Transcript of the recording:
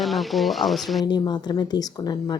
నాకు అవసరమైనవి మాత్రమే తీసుకున్నాను అనమాట.